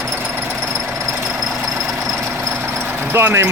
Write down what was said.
В даний